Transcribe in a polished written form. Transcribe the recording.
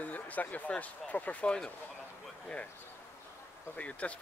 Is that your first proper final? Yeah. I bet you're desperate.